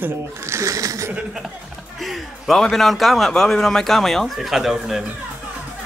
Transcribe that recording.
Waarom heb je nou een camera? Waarom heb je nou mijn camera, Jan? Ik ga het overnemen.